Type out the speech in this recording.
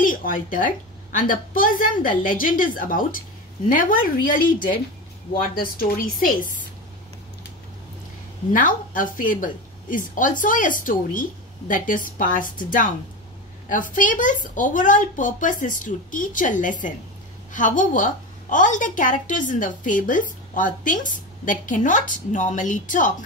Altered, and the person the legend is about never really did what the story says. Now, a fable is also a story that is passed down. A fable's overall purpose is to teach a lesson. However, all the characters in the fables are things that cannot normally talk.